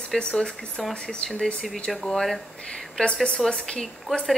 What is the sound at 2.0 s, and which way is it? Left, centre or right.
Speech, centre.